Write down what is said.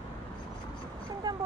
횡단보.